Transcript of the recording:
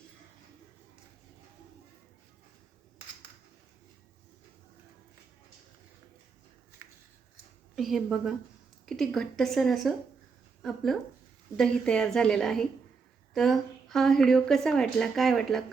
हे बघा किती घट्टसर असं आपलं दही तयार झालेलं आहे. तर हा व्हिडिओ कसा वाटला, काय वाटला?